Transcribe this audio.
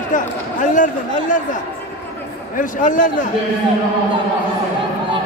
Əllərlə, əllərlə. Eriş, əllərlə.